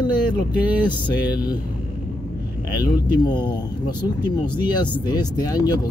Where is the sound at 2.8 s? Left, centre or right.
Centre.